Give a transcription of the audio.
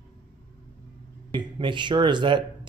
Make sure is that